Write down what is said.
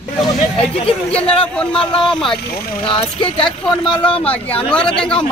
Executive इंजिनियराक phone मारलो, मागीर स्टेटाक phone मारलो, मागीर अनवारा तांकां.